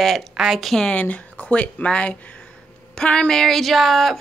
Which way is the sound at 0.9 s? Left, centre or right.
Left.